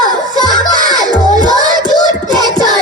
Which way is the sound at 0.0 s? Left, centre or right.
Centre.